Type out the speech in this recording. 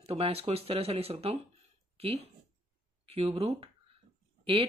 तो मैं इसको इस तरह से लिख सकता हूँ कि cube root a।